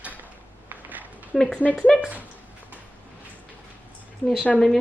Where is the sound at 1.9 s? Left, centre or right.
Centre.